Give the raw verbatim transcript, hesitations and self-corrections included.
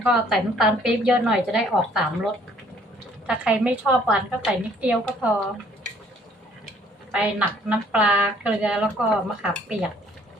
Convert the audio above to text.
ก็ใส่น้ำตาลปี๊บเยอะหน่อยจะได้ออกสามรส ถ้าใครไม่ชอบหวานก็ใส่นิดเดียวก็พอ ไปหนักน้ำปลาเกลือแล้วก็มะขามเปียก